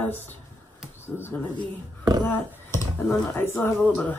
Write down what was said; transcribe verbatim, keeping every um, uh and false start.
So it's gonna be for that. And then I still have a little bit of